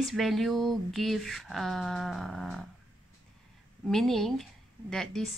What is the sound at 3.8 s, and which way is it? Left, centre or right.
A woman's voice, centre.